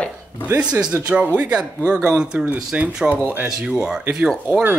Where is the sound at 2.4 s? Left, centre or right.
Right.